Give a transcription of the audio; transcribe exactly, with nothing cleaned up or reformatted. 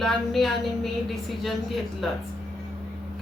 मुलांनी आणि मी डिसिजन घेतलाच.